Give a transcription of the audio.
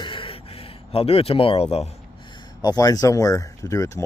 I'll do it tomorrow, though. I'll find somewhere to do it tomorrow.